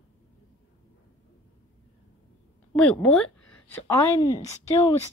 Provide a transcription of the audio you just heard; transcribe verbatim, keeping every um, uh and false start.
Wait, what? So I'm still